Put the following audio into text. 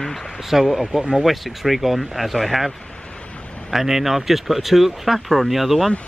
So I've got my Wessex rig on, as I have, and then I've just put a 2-hook flapper on the other one.